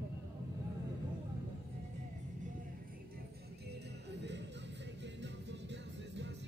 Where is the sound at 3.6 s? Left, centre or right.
Right.